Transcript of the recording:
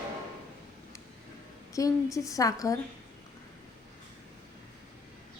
किंचित साखर.